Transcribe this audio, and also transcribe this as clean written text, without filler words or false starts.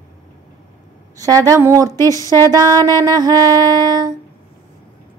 शतमूर्तिः शताननः।